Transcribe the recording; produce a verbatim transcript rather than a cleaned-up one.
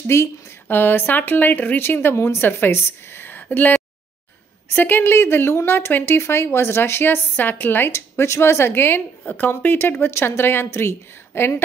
The uh, satellite reaching the moon surface. Secondly, the Luna twenty-five was Russia's satellite, which was again competed with Chandrayaan three.